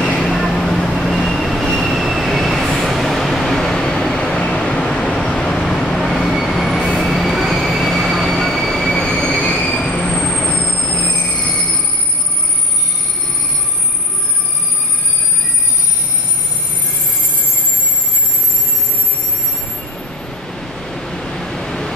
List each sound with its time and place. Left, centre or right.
0.2 s train: centre
11.1 s train wheels squealing: left
20.8 s waves: centre